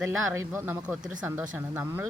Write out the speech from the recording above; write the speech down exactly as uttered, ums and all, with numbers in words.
ഇതെല്ലാം അറിയുമ്പോൾ നമുക്ക് ഒത്തിരി സന്തോഷമാണ്. നമ്മൾ.